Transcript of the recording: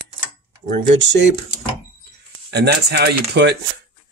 We're in good shape. And that's how you put